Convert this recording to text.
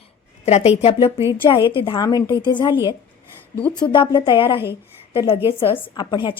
तर आता इथे आपलं पीठ जे आहे ते 10 मिनटं इथे झाली आहेत. दूधसुद्धा आपलं तयार आहे. तर लगेचच आपण ह्याच्या